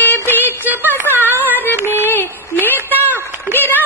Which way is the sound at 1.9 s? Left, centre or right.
Left.